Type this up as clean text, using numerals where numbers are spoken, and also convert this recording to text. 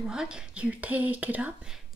What? You take it up.